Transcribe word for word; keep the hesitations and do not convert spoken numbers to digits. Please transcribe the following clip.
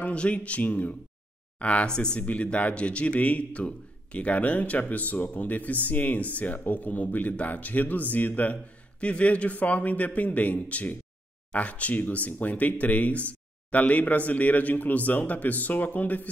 Um jeitinho. A acessibilidade é direito que garante à pessoa com deficiência ou com mobilidade reduzida viver de forma independente. Artigo cinquenta e três da Lei Brasileira de Inclusão da Pessoa com Deficiência.